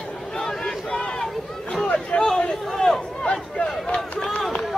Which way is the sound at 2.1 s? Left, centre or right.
Left.